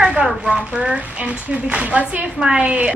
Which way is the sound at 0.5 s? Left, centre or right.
Centre.